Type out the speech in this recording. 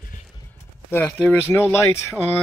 That there is no light on.